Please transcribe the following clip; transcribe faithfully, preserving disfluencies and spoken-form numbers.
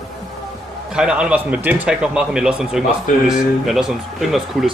Keine Ahnung, was wir mit dem Teig noch machen. Wir lassen uns irgendwas Cooles, wir lassen uns irgendwas Cooles.